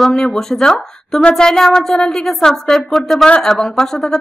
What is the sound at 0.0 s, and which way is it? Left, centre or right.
Speech, centre.